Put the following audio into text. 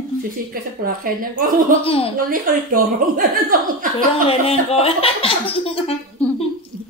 Sisi ke sebelah kene kok ngelih kali dorong. Dorong rene kok.